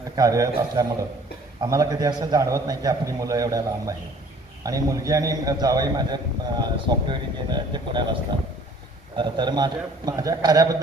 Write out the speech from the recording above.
कार्यरत असल्यामुळं आम्हाला कधी असं जाणवत नाही की आपली मुलं एवढ्या लांब आहेत. आणि मुलगी आणि जावई माझ्या सॉफ्टवेअर इंजिनियर, ते पुण्याला असतात. तर माझ्या माझ्या कार्याबद्दल.